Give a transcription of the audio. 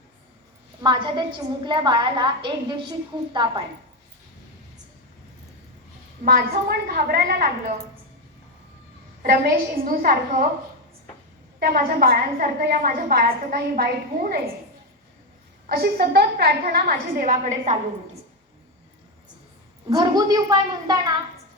माझ्या त्या चिमुकल्या बाळाला एक दिवशी खूप ताप आला. माझं मन घाबरायला लागलं. रमेश इंदू सारखं, त्या माझ्या बाळांसारखं या माझ्या बाळाचं काही वाईट होऊ नये अशी सतत प्रार्थना माझी देवाकडे चालू होती. घरगुती उपाय म्हणताना.